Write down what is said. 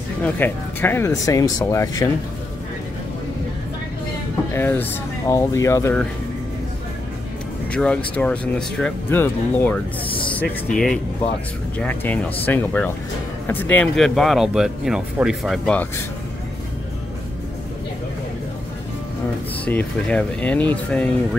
Okay, kind of the same selection as all the other drugstores in the strip. Good Lord, 68 bucks for Jack Daniel's single barrel. That's a damn good bottle, but you know, 45 bucks. Let's see if we have anything.